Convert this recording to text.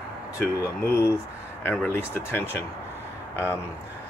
to move and release the tension.